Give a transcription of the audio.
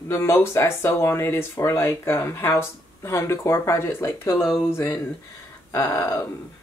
The most I sew on it is for like home decor projects like pillows and